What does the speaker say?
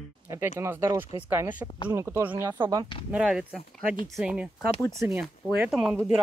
Опять у нас дорожка из камешек. Джунику тоже не особо нравится ходить своими копытцами. Поэтому он выбирает.